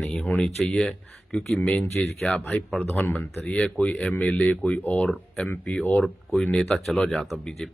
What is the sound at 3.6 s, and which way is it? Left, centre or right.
A man's voice, centre.